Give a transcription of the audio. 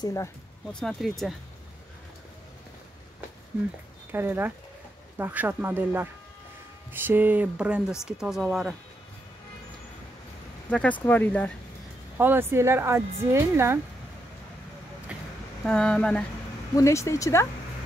Вот смотрите. Qaranglar, dahshat modellar. Вообще брендовский tozalari. Заказ qilib yuboringlar. Xohlasanglar отдельно. Mana bu nechta ichida?